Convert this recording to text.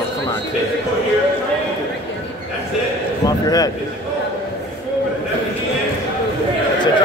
Come on, kid. Come off your head. That's it.